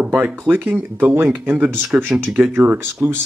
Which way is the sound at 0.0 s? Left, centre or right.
Centre.